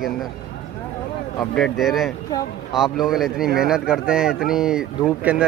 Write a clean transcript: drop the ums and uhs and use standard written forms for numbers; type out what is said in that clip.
के अंदर अपडेट दे रहे हैं। आप लोगों के लिए इतनी मेहनत करते हैं, इतनी धूप के अंदर।